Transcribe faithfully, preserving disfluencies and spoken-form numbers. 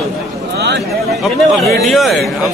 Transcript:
अब, अब वीडियो है। हम।